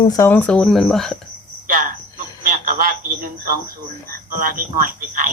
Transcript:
120แม่นบ่ จ้ะลูกแม่ก็ว่าตี120นะเพราะว่าเด็กน้อยไปขาย